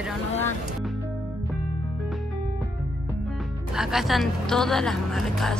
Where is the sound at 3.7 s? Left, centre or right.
Centre.